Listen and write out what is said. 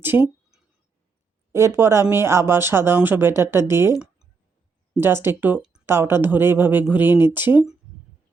এরপর আমি আবার সাদা অংশ ব্যাটারটা দিয়ে জাস্ট একটু তাওয়াটা ধরে এভাবে ঘুরিয়ে নিচ্ছি।